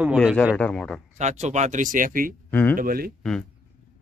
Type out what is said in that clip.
2018 model. 735 FE double E.